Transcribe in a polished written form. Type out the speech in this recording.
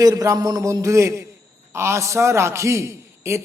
ব্রাহ্মণ বন্ধুদের আশা রাখি।